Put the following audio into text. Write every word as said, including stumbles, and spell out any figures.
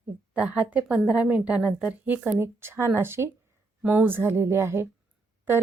दहा ते पंधरा मिनटानंतर ही कणिक छान अशी मऊ झालेली आहे. तर.